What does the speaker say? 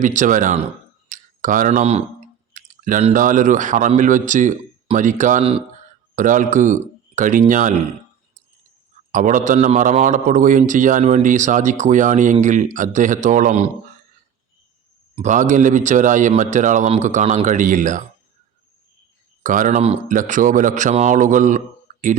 ലഭിച്ചവരാണ്. കാരണം രണ്ടാലൊരു ഹറമിൽ വെച്ച് മരിക്കാൻ ഒരാൾക്ക് കഴിഞ്ഞാൽ അവിടെ തന്നെ മറമാടപ്പെടുകയും ചെയ്യാൻ വേണ്ടി സാധിക്കുകയാണ് എങ്കിൽ അദ്ദേഹത്തോളം ഭാഗ്യം ലഭിച്ചവരായി മറ്റൊരാളെ നമുക്ക് കാണാൻ കഴിയില്ല. കാരണം ലക്ഷോപലക്ഷമാളുകൾ ഇരു